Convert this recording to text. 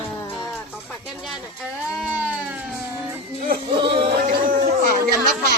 ขอปากแก้มย่าหน่อยเออ ยันนัก